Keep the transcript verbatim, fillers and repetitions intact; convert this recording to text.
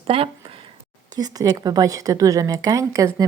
Тісто, як ви бачите, дуже м'якеньке, з ним